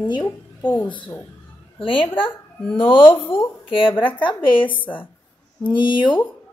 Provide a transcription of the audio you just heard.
New puzzle. Lembra? Novo quebra-cabeça. New.